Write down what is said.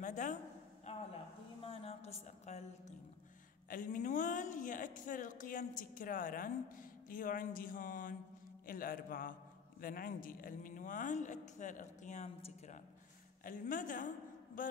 المدى أعلى قيمة ناقص أقل قيمة. المنوال هي أكثر القيم تكرارا، اللي هو عندي هون الأربعة. إذا عندي المنوال أكثر القيم تكرار. المدى.